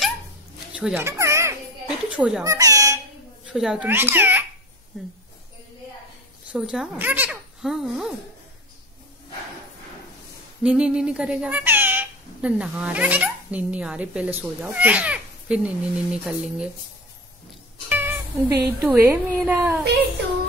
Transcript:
सो जाओ बेटू, सो जाओ, सो जाओ तुम, ठीक है? सो जाओ। हाँ, निन्नी निन्नी करेगा ना, नहा रहे, निन्नी आ रही, पहले सो जाओ, फिर निन्नी निन्नी कर लेंगे। बेटू है मेरा। बेटू।